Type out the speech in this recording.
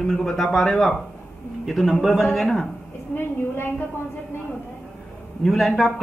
मेरे को बता पा रहे हो आप? ये तो नंबर बन गए ना। इसमें न्यू लाइन का कॉन्सेप्ट नहीं होता है। न्यू लाइन पे आप।